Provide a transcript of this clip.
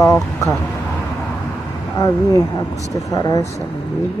Toca. Ali, acoustic Aresta.